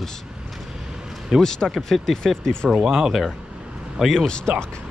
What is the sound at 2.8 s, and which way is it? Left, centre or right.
Speech, centre.